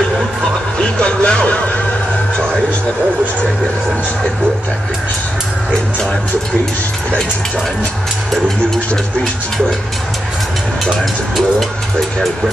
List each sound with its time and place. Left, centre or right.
0.9 s music: centre